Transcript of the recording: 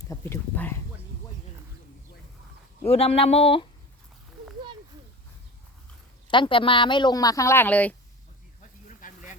เราไปดูปลา อยู่นำนาโม ตั้งแต่มาไม่ลงมาข้างล่างเลย